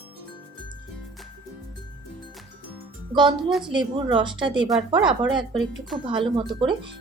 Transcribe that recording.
গন্ধরাজ লেবুর রসটা দেবার পর আবারও একবার একটু খুব ভালো মতো করে